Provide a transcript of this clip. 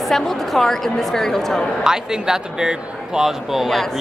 Assembled the car in this very hotel. I think that's a very plausible